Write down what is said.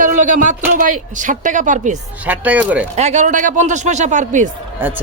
লোকে মাত্র ভাই 60 টাকা পার পিস। 60 টাকা করে। 11 টাকা 50 পয়সা পার পিস। আচ্ছা।